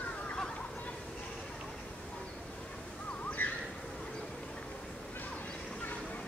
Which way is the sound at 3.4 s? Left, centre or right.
Left.